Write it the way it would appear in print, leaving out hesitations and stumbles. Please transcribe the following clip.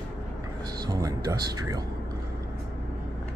This is all industrial.